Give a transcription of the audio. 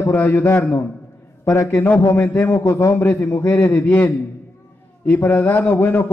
Por ayudarnos, para que nos fomentemos con hombres y mujeres de bien y para darnos buenos.